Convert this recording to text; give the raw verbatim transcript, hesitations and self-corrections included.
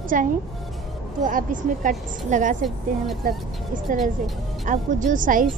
चाहें तो आप इसमें कट्स लगा सकते हैं, मतलब इस तरह से आपको जो साइज़।